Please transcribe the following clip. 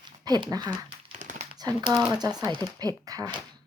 เผ็ดนะคะ ฉันก็จะใส่เผ็ดๆค่ะ